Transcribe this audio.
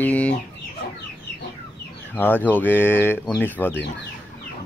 आज हो गए 19वां दिन।